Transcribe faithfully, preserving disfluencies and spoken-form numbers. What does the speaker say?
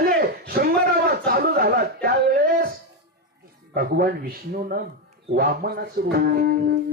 शंभरावा चालू झाला, त्यावेळेस भगवान विष्णून वामनाचं रूप घेतलं.